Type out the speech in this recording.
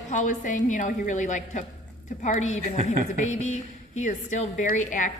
Paul was saying, you know, he really liked to party even when he was a baby. He is still very active.